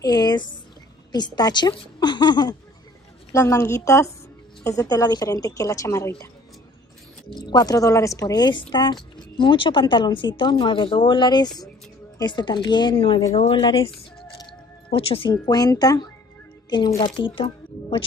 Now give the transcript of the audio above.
Es pistacho. Las manguitas es de tela diferente que la chamarrita. $4 por esta. Mucho pantaloncito, $9. Este también, $9. $8.50. Tiene un gatito.